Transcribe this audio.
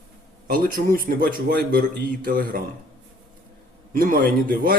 Але чомусь не бачу Viber і Telegram. Немає ніде.